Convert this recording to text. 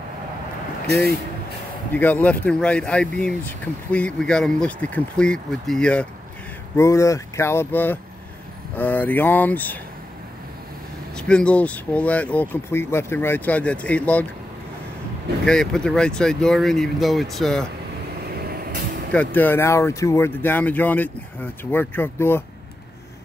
Okay, you got left and right I-beams complete. We got them listed complete with the rotor, caliper, the arms, spindles, all that, all complete left and right side. That's 8 lug. Okay, I put the right side door in, even though it's got an hour or two worth of damage on it. It's a work truck door.